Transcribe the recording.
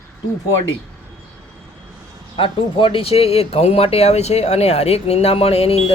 2,4-D. આ 2,4-D છે એ ઘઉં માટે આવે છે અને હરેક નિંદામણ એની અંદર.